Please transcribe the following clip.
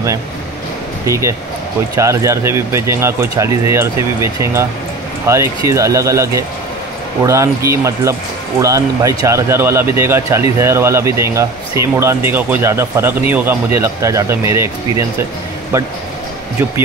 में, ठीक है। कोई 4000 से भी बेचेगा, कोई 40,000 से भी बेचेगा, हर एक चीज़ अलग अलग है। उड़ान की मतलब उड़ान भाई 4000 वाला भी देगा, 40,000 वाला भी देगा, सेम उड़ान देगा, कोई ज़्यादा फ़र्क नहीं होगा मुझे लगता है, ज़्यादा मेरे एक्सपीरियंस है। बट जो।